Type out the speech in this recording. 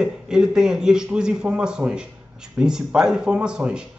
Ele tem ali as tuas informações, as principais informações.